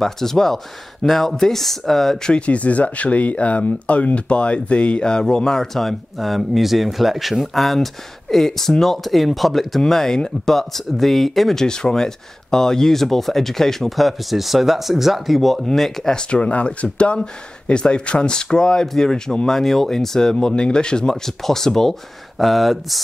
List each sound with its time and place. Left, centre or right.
0.0 s speech: centre
2.2 s speech: left
5.8 s speech: centre
11.6 s speech: centre
16.1 s speech: left
20.3 s speech: left
21.3 s speech: centre
22.4 s speech: centre